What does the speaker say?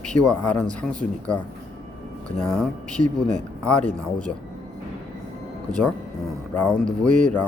P와 R은 상수니까 그냥 P분의 R이 나오죠. 그죠? Round V.